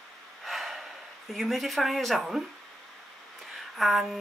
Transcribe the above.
The humidifier's on, and